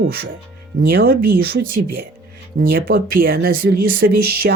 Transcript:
Муже, не обижу тебе, не по пенозю ли совещал?